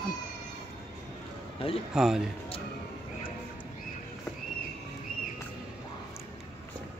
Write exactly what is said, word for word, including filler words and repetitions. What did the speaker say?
हाँ जी। हाँ जी।